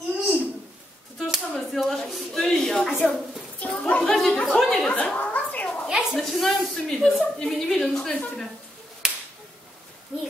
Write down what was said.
Ты то же самое сделала, что и я. Вот, подождите, поняли, да? Начинаем с Эмилии. Эмилия, начинаем с тебя.